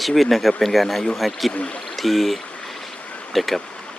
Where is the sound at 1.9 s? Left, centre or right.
Centre.